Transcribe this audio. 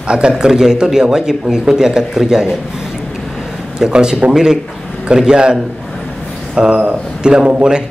Akad kerja itu dia wajib mengikuti akad kerjanya. Ya, kalau si pemilik kerjaan tidak